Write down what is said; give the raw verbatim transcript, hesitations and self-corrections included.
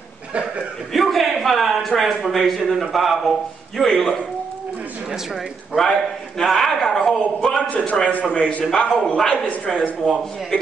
If you can't find transformation in the Bible, you ain't looking. That's right. Right? Now, I got a whole bunch of transformation. My whole life is transformed. Yeah.